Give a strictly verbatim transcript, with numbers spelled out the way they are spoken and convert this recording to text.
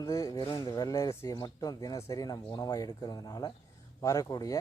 வந்து வெறும் இந்த வெள்ளை அரிசியை மட்டும் தினசரி நம்ம உணவாக எடுக்கிறதுனால வரக்கூடிய.